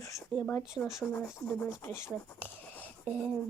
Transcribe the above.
Я бачила, що до нас прийшли.